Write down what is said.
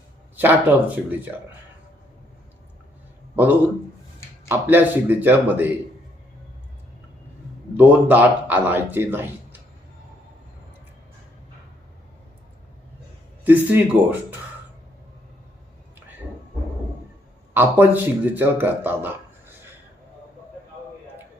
Short term signature. म्हणून आपल्या सिग्नेचरमध्ये दोन दाट आणायचे नाहीत. तिसरी गोष्ट, आपण सिग्नेचर करताना.